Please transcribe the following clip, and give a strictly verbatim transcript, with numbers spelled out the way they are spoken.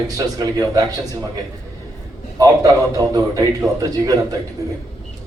ಯಂಗ್ಸ್ಟರ್ಸ್ಗಳಿಗೆ ಒಂದು ಆಕ್ಷನ್ ಸಿನಿಮಾಗೆ ಆಪ್ಟ್ ಆಗುವಂತ ಒಂದು ಟೈಟ್ಲು ಅಂತ ಜಿಗರ್ ಅಂತ ಇಟ್ಟಿದ್ದೀವಿ.